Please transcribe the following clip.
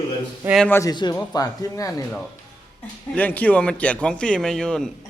แม่นว่าสิซื้อมาฝากทีมงานนี่แหล้ว เรื่องคิวว่ามันแจกของฟรีแม่อยู่